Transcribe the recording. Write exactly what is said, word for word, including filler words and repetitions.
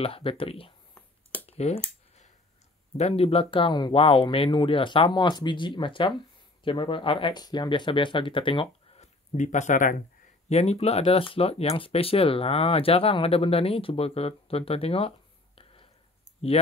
Bateri. Okey. Dan di belakang, wow, menu dia sama sebiji macam kamera R X yang biasa-biasa kita tengok di pasaran. Yang ni pula adalah slot yang special. Ha, jarang ada benda ni. Cuba kalau tuan-tuan tengok. Ya.